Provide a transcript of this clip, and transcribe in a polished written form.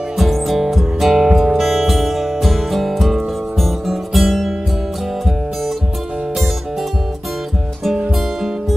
(no speech)